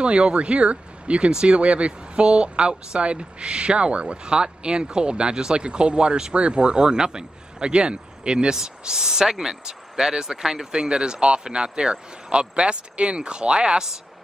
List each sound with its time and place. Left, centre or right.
0.0 s speech: right